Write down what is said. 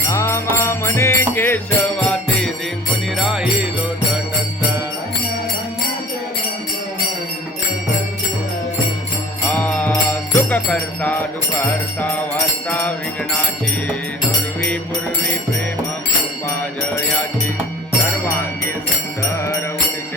नामा म्हणे केशवा ते देखून राहिलो तटस्थ. सुख करता दुःख हरता वार्ता विघ्नाची, नुरवी पूर्वी प्रेम कृपा जयाची, सर्वांगी सुंदर.